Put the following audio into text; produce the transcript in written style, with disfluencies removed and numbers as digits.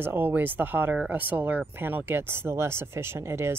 As always, the hotter a solar panel gets, the less efficient it is.